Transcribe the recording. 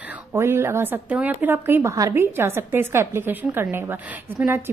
Oil लगा सकते हो या फिर आप कहीं बाहर भी जा सकते हैं इसका एप्लीकेशन करने के बाद। इसमें ना।